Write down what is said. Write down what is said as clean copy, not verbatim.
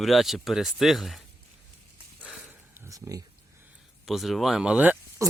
Добряче перестигли. Зараз ми їх позриваємо, але.